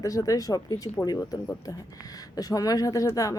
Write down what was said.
সাথে সব কিছু পরিবর্তন করতে হয়। তো সময়ের সাথে সাথে।